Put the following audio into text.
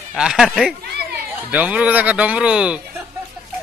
ଆରେ ଡମରୁ ଦେଖ, ଡମରୁ।